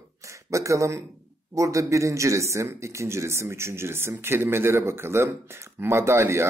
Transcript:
Bakalım burada birinci resim, ikinci resim, üçüncü resim. Kelimelere bakalım. Madalya.